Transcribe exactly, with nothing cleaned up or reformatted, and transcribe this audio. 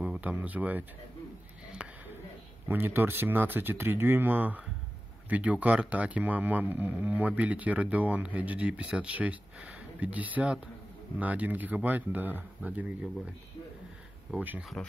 Вы его там называете. Монитор семнадцать и три дюйма. Видеокарта A T I Mobility Radeon эйч ди пятьдесят шесть пятьдесят на один гигабайт, да, на один гигабайт. Очень хорошо.